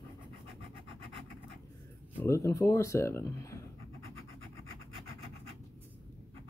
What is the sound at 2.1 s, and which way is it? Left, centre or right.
Speech, centre.